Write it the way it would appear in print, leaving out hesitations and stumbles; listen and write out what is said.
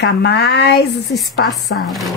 Ficar mais espaçado.